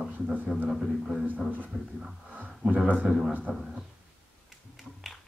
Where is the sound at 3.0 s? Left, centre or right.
Centre.